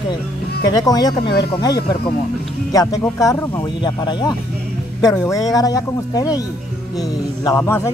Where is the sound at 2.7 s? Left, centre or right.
Centre.